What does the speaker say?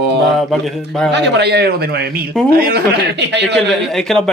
Va que por ahí hay algo de 9000. Es que los